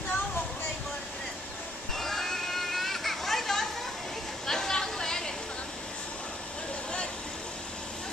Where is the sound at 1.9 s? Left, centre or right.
Centre.